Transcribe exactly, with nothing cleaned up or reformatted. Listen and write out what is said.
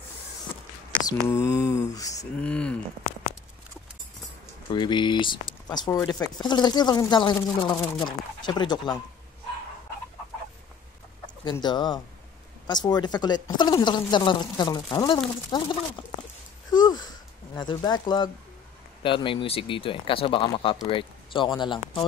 Smooth. Mm. Freebies. Fast forward effect. Siyempre, joke lang. Ganda. Fast forward effect ulit. Whew. Another backlog. Dapat may music dito eh. Kaso baka ma-copyright. So ako na lang.